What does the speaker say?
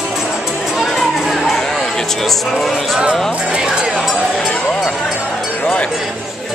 Now we'll get you a spoon as well. There you are. Enjoy.